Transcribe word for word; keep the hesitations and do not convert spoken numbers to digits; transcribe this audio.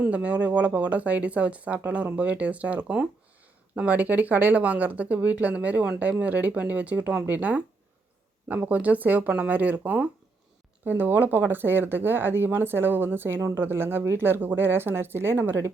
இந்த மாதிரி ஓலை பக்கோடா சைட் டிஷ்ஷாக வச்சு சாப்பிட்டாலும் ரொம்பவே டேஸ்ட்டாக இருக்கும். நம்ம அடிக்கடி கடையில் வாங்குறதுக்கு வீட்டில் இந்த மாதிரி one time ready பண்ணி வச்சுக்கிட்டோம் அப்படின்னா நம்ம கொஞ்சம் சேவ் பண்ண மாதிரி இருக்கும். இப்போ இந்த ஓலை பக்கோடா செய்கிறதுக்கு அதிகமான செலவு வந்து செய்யணுன்றது இல்லைங்க. வீட்டில் இருக்கக்கூடிய ரேஷன் அரிசியிலே நம்ம ரெடி.